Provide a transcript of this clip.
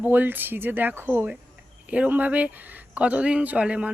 বলছি যে দেখো এরমভাবে কতদিন চলে।